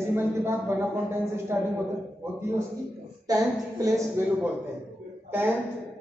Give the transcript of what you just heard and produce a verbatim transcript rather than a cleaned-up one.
Decimal के बाद one upon ten से स्टार्टिंग होती है उसकी tenth place value बोलते हैं। टेंथ।